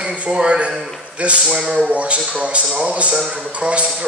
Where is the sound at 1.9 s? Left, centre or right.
Right.